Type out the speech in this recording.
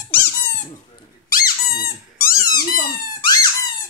Leave him.